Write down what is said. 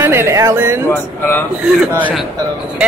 And Alan.